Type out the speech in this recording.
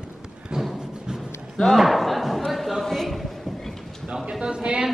So, that's good, Sophie. Don't get those hands.